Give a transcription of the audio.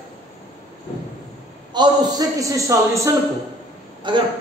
और उससे किसी सॉल्यूशन को अगर